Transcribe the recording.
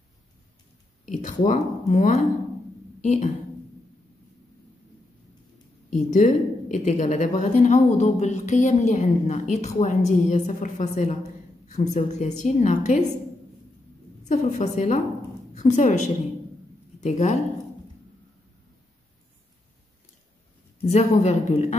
I3 moins I1. I2 est égal. دابا غادي نعوضو بالقيم اللي عندنا. I3 عندي هي 0.35 ناقص 0.25 est égal 0,1.